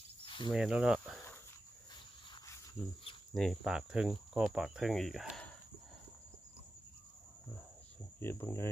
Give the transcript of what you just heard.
แม่นแล้วเนาะ นี่ปากเทิง ก็ปากเทิงอีก สังเกตเบิ่งเล